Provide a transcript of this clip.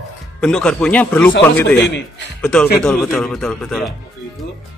Bentuk garpunya berlubang gitu ya. Ini. Betul. Ya, seperti itu.